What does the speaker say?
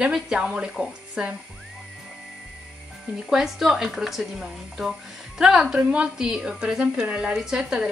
Mettiamo le cozze. Quindi questo è il procedimento. Tra l'altro in molti, per esempio nella ricetta.